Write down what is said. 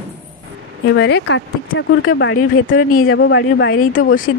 এবারে কার্তিক ঠাকুরকে বাড়ির ভেতরে নিয়ে যাব, বাড়ির বাইরেই তো বসিয়ে।